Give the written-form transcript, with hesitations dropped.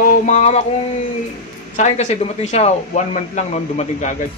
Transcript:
So mga kama, kung sa akin kasi dumating siya 1 month lang, no, dumating kaagad.